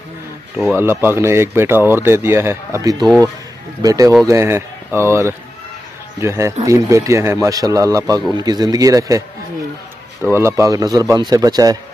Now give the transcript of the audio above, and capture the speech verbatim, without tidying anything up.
तो अल्लाह पाक ने एक बेटा और दे दिया है। अभी दो बेटे हो गए हैं और जो है तीन बेटियां हैं माशाल्लाह। अल्लाह पाक उनकी ज़िंदगी रखे। तो अल्लाह पाक नज़र बंद से बचाए।